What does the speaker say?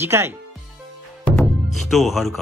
次回。鬼頭はるか。